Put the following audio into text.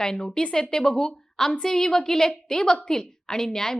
काय नोटीस आहेत ते बघू, आमचेही वकील आहेत ते बघतील आणि न्याय.